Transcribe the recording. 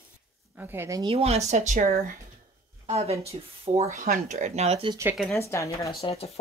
Okay, then you want to set your oven to 400. Now that the chicken is done, you're going to set it to